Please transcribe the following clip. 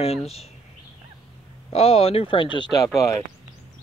Friends. Oh, a new friend just stopped by.